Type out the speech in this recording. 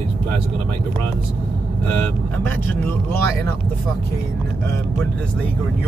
These players are going to make the runs. Imagine lighting up the fucking Bundesliga and